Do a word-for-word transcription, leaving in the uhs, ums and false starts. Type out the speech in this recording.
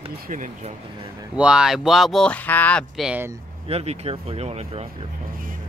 You shouldn't jump in there, Nick. Why? What will happen? You gotta be careful. You don't want to drop your phone.